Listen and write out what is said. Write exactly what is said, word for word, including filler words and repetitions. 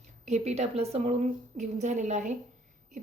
हे पीठ आपलं समळून घेऊन झालेलं आहे. हे.